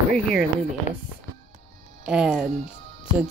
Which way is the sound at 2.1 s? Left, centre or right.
Centre.